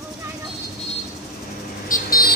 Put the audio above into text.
Không sai đâu.